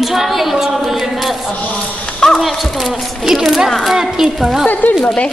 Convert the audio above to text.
You can rip the paper up. But doing rubbish.